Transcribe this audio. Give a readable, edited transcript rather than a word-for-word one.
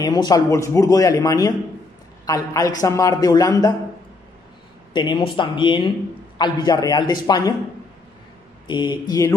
Tenemos al Wolfsburgo de Alemania, al Alkmaar de Holanda, tenemos también al Villarreal de España y el